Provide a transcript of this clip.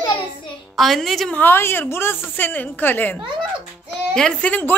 Kalesi. Anneciğim hayır, burası senin kalen. Ben attım. Yani senin gol.